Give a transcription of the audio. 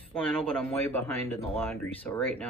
Flannel, but I'm way behind in the laundry, so right now